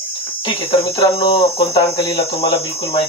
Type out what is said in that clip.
ठीक आहे, तर मित्रांनो, कोणता अंक लिहिला तुम्हाला बिलकुल माहिती.